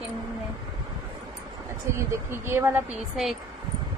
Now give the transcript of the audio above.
में। अच्छा ये देखिए, ये वाला पीस है एक।